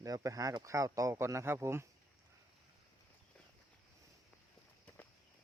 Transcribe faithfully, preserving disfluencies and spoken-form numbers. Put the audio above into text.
เดี๋ยวไปหากับข้าวต่อก่อนนะครับผม